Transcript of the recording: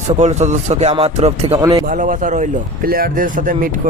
সকল সদস্যকে আমার তরফ থেকে অনেক ভালোবাসা রইল। প্লেয়ারদের সাথে মিট।